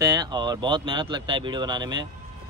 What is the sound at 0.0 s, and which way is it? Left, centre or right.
A man's voice, centre.